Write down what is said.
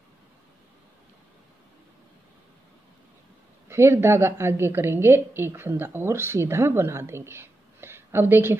फिर धागा आगे करेंगे, एक फंदा और सीधा बना देंगे। अब देखिए।